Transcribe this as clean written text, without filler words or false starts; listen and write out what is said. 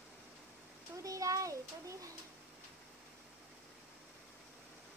Tôi đi đây, tôi đi đây.